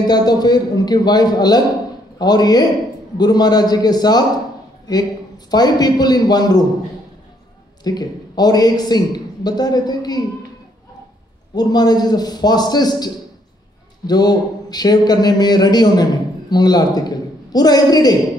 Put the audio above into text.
था तो फिर उनकी वाइफ अलग, और ये गुरु महाराज जी के साथ एक 5 people in one room, ठीक है, और एक सिंक। बता रहे थे कि Guru Maharaj is the fastest जो शेव करने में, रेडी होने में मंगला आरती के लिए, पूरा एवरीडे।